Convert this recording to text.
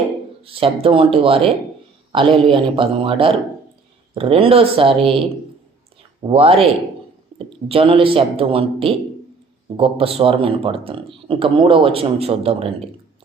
శబ్దం వంటి వారే హల్లెలూయా అనే పదం వాడారు. రెండోసారి వారే జనుల శబ్దం వంటి గొప్ప స్వరం వినపడుతుంది. ఇంకా మూడో వచనం చూద్దాం రండి.